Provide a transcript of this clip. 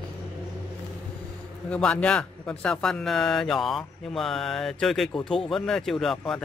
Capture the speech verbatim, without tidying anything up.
Các bạn nhá, con sa phăn nhỏ nhưng mà chơi cây cổ thụ vẫn chịu được các bạn.